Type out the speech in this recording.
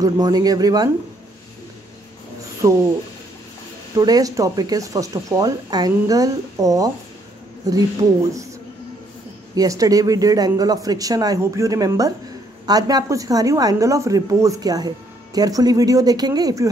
Good morning everyone. So today's topic is first of all angle of repose. Yesterday we did angle of friction, I hope you remember. आज मैं आपको सिखा रही हूँ angle of repose क्या है। Carefully video देखेंगे। If you